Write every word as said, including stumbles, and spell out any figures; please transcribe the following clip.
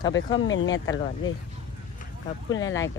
เขาไปคอมเมนต์แม่ตลอดเลย ขอบคุณหลายๆ